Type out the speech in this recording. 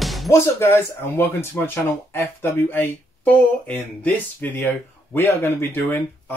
What's up guys, and welcome to my channel FWA4. In this video we are going to be doing